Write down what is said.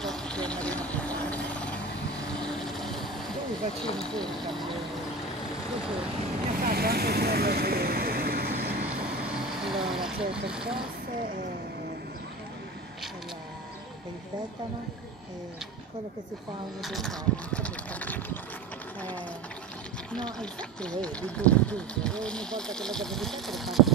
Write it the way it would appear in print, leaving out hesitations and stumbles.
Che Marina Dove vaccino pure cambio. Dopo mi ha fatto anche quello di, allora, c'è pertosse e per il tetano e quello che si fa ogni 2 giorni, capito? No, infatti vedi, giusto, ogni volta che lo devo ripetere faccio.